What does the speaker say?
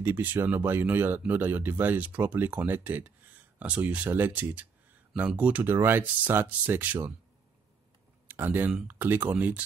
ADB serial number, you know that your device is properly connected, and so you select it. Now go to the right search section and then click on it.